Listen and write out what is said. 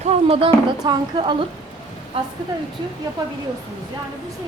Kalmadan da tankı alıp askıda ütü yapabiliyorsunuz. Yani bu